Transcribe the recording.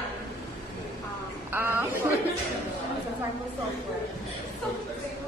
It's a type of software.